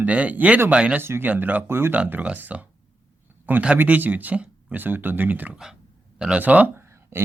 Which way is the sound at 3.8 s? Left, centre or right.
Right.